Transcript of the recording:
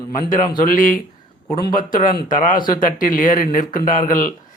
மந்திரம் சொல்லி குடும்பத்துடன் தராசு தட்டில் ஏறி நிற்கின்றார்கள்.